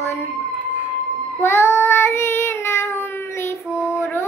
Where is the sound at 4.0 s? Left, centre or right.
Left.